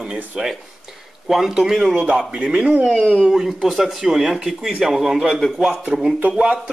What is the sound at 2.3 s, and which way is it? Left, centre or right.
Speech, right.